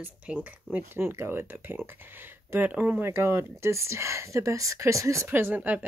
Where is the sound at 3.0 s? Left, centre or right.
Right.